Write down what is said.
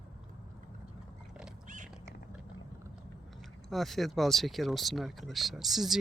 Afiyet bal şeker olsun arkadaşlar. Sizce